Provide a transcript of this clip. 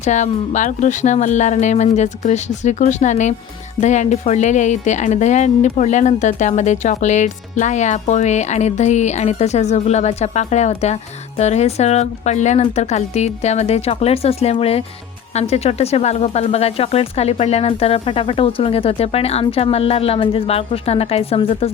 बाळकृष्ण मल्हारने म्हणजेच श्रीकृष्णाने दहीहंडी फोडलेली आहे इथे. आणि दहीहंडी फोडल्यानंतर त्यामध्ये चॉकलेट्स, लाह्या, पोहे आणि दही आणि तसेच गुलाबाच्या पाकळ्या होत्या. तर हे सगळं पडल्यानंतर खालती त्यामध्ये चॉकलेट्स असल्यामुळे आमचे छोटेसे बालगोपाल बघा चॉकलेट्स खाली पडल्यानंतर फटाफट उचलून घेत होते. पण आमच्या मल्हारला म्हणजेच बाळकृष्णांना काही समजतच.